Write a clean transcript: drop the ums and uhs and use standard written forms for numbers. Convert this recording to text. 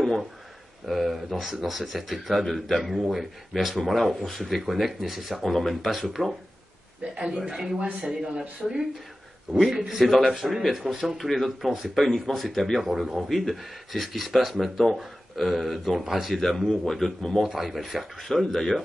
Loin dans cet état d'amour. Mais à ce moment-là, on se déconnecte nécessairement, on n'emmène pas ce plan. Mais aller très loin, c'est aller dans l'absolu. Oui, c'est dans l'absolu, mais être conscient de tous les autres plans. C'est pas uniquement s'établir dans le grand vide. C'est ce qui se passe maintenant dans le brasier d'amour ou à d'autres moments, tu arrives à le faire tout seul d'ailleurs.